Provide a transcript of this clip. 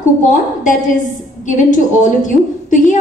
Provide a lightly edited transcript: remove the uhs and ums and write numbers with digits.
Coupon that is given to all of you. तो ये।